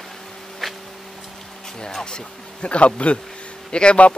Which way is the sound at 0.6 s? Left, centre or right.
Centre.